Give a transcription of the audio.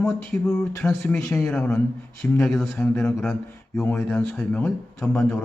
Emotive transmission이라고 하는 심리학에서 사용되는 그러한 용어에 대한 설명을 전반적으로.